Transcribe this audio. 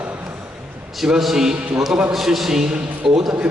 千葉市若葉区出身大竹。